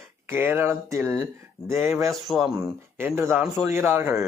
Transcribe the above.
கேரளத்தில் தேவஸ்வம் என்றுதான் சொல்கிறார்கள்.